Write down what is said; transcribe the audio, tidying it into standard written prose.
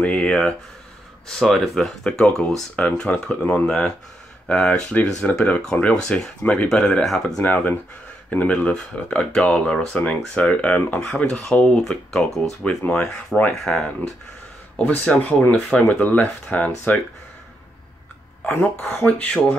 The side of the goggles, trying to put them on there, which leaves us in a bit of a quandary. Obviously, maybe better that it happens now than in the middle of a gala or something. So I'm having to hold the goggles with my right hand. Obviously, I'm holding the phone with the left hand, so I'm not quite sure.